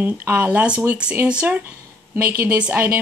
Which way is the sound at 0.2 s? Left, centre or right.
Right.